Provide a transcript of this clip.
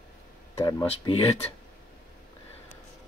That must be it.